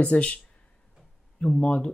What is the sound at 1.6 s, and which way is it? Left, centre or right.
Speech, left.